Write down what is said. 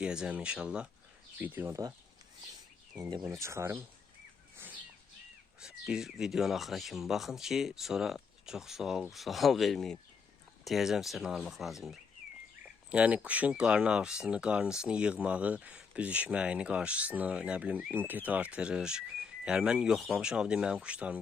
Deyəcəm inşallah videoda. İndi bunu çıxarım. Bir videonun axıra kimi baxın ki, sonra çox sual verməyim. Deyəcəm sizə nə almaq lazımdır. Yəni quşun qarnı ağrısını, qarnısını yığmağı, büzüşməyini, qarşısını, nə bilim, immunitet artırır. Yəni mən yoxlamışam, abi mənim quşlarım.